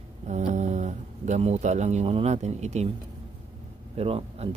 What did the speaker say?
Gamuta lang yung ano natin, itim. Pero